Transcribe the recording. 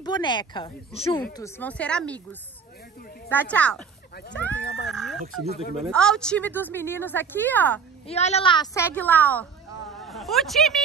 Boneca, juntos, vão ser amigos. Dá tchau. Ó o time dos meninos aqui, ó. E olha lá, segue lá, ó. O time.